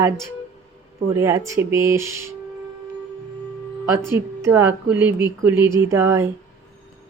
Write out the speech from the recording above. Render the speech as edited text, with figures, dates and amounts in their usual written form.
আজ পড়ে আছে বেশ। অতৃপ্ত আকুলি বিকুলি হৃদয়।